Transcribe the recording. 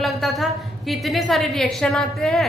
लगता था कि इतने सारे रिएक्शन आते हैं।